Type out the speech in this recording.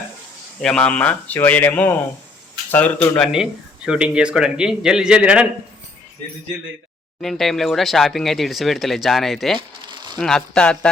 ఇక మా అమ్మ శివయ్యడేమో చదువుతుండు అన్ని షూటింగ్ చేసుకోవడానికి. జల్ది జల్ది రడన్. నేను టైంలో కూడా షాపింగ్ అయితే ఇడిసి పెడతలేదు జాన్ అయితే. అత్త అత్త.